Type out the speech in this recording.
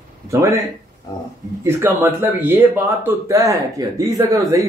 समझ रहे? इसका मतलब ये बात तो तय है कि हदीस अगर ज़ईफ।